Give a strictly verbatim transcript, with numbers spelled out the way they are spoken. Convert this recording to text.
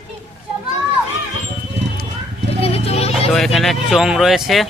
তো এখানে চোং রয়েছে।